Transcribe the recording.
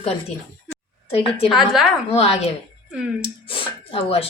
ಕಂತೀನಿ, ತೆಗಿತೀನಿ. ಆದ್ವಾ? ಹ್ಞೂ, ಆಗ್ಯಾವೆ. ಅವು ಅಷ್ಟೇ.